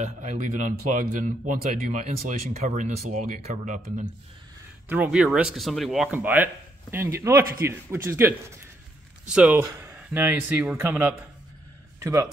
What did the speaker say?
I leave it unplugged, and once I do my insulation covering, this will all get covered up, and then there won't be a risk of somebody walking by it and getting electrocuted, which is good. So now you see we're coming up to about